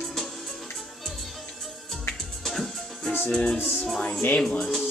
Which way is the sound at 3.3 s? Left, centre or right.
Centre.